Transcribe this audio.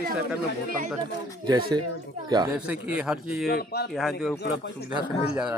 इस सरकार में बहुत अंतर है। जैसे क्या? जैसे कि हर चीज़ यहाँ जो उपलब्ध सुविधा से मिल जा रहा है।